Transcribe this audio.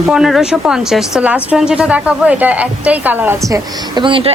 1550। তো last one যেটা দেখাবো, এটা একটাই কালার আছে এবং এটা।